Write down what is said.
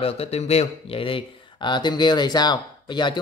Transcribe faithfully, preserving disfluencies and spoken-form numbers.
Được cái team guild. Vậy thì à, team guild thì sao? Bây giờ chúng.